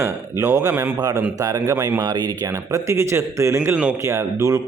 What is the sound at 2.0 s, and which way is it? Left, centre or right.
Speech, right.